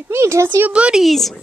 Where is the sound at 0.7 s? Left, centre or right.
Centre.